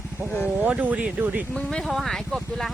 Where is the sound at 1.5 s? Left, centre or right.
Centre.